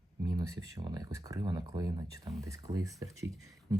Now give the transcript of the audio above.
Мінусів, що вона якось криво наклеєна, чи там десь клей стирчить.